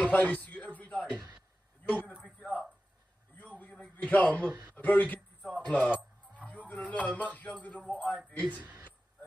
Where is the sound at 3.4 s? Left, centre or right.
Centre.